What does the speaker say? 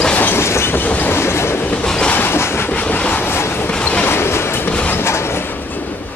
(no speech)